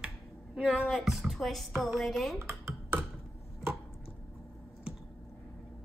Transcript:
Now let's twist the lid in.